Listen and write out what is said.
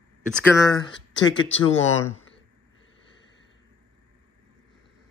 It's gonna take it too long.